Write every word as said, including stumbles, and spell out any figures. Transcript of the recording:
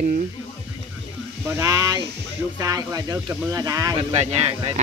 บ่ได้ ลูกชายเขาว่าเดินกับเมื่อได้ มันไปยากได้.